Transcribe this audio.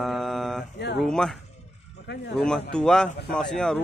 Rumah tua, maksudnya.